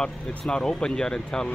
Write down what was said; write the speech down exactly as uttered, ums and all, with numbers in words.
It's not open yet until.